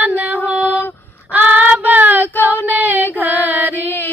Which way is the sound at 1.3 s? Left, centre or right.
Right.